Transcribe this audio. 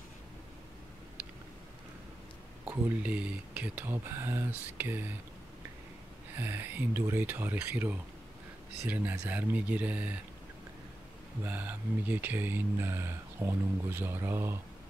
کلی کتاب هست که این دوره تاریخی رو زیر نظر می‌گیره و می‌گه که این قانونگذارا.